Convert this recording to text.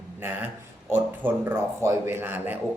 นะ อดทนรอคอยเวลาและโอ